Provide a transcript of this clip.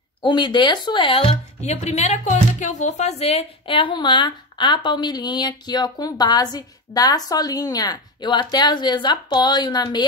Umedeço ela e a primeira coisa que eu vou fazer é arrumar a palmilhinha aqui, ó, com base da solinha. Eu até às vezes apoio na